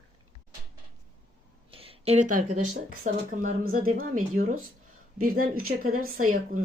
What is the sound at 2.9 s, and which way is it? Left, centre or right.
Speech, right.